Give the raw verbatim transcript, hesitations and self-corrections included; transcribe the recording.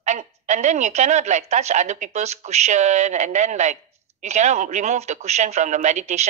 And and then you cannot like touch other people's cushion, and then like you cannot remove the cushion from the meditation.